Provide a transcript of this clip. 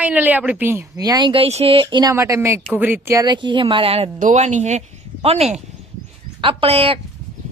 Finally આપણી ભી વ્યાઈ ગઈ છે. એના માટે મેં ઘૂઘરી તૈયાર રાખી છે. મારે આને દોવાની છે અને આપણે.